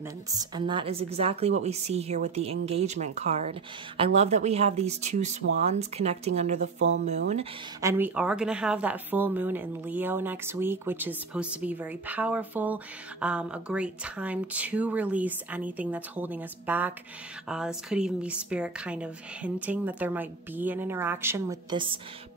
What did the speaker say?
And that is exactly what we see here with the engagement card. I love that we have these two swans connecting under the full moon, and we are going to have that full moon in Leo next week, which is supposed to be very powerful, a great time to release anything that's holding us back. This could even be spirit kind of hinting that there might be an interaction with this